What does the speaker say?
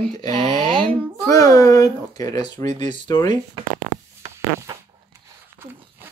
And foot. Okay, let's read this story.